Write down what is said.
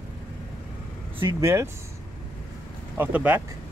Seat belts of the back.